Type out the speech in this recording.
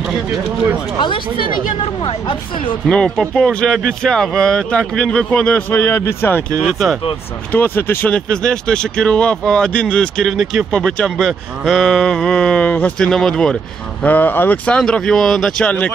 Але ж це не є нормально. Абсолютно. Ну, Попов вже обіцяв, так він виконує свої обіцянки. Вітаю. Хто це? Ти що, не впізнаєш? Той, що керував, один з керівників побиттям в гостинному дворі. Олександров, його начальник.